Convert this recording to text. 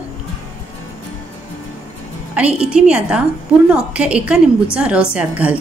आणि इथे मी आता पूर्ण अख्ख्या एका निंबूचा रस यात घालते.